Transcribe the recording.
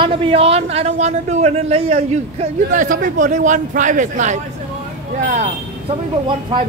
To be on, I don't want to do it, and then later you know, some people, they want private life. Yeah, some people want private.